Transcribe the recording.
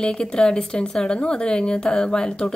ഇത്ര ഡിസ്റ്റൻസ് നടന്നു, അത് കഴിഞ്ഞ് വലത്തോട്ട്.